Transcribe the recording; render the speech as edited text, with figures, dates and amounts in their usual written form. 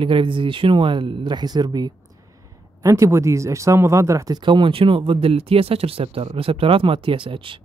Graves disease شنو اللي راح يصير بيه؟ antibodies، أجسام مضادة راح تتكون شنو؟ ضد ال TSH receptor، receptor ات مال TSH.